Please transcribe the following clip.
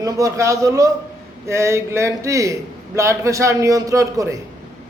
নম্বর কাজ হলো এই গ্ল্যান্ডটি ব্লাড প্রেশার নিয়ন্ত্রণ করে।